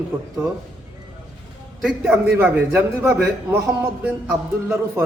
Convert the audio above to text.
করত, ঠিক তেমনিভাবে যেমনিভাবে মোহাম্মদ বিন আবদুল্লাহর উপর।